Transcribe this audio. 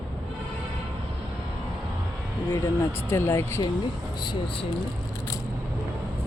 Video నచ్చితే like చేయండి, share చేయండి.